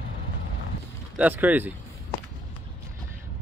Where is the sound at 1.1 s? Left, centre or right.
Centre.